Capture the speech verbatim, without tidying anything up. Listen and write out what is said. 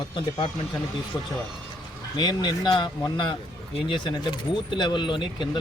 మొత్తం డిపార్ట్మెంట్స్ అన్ని తీసుకొచ్చేవారు. నేను నిన్న మొన్న ఏం చేశానంటే బూత్ లెవెల్లోని కింద.